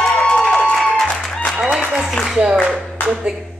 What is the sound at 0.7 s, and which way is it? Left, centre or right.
Music, centre.